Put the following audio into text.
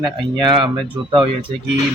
અહીંયા અમે જોતા હોઈએ છીએ કે.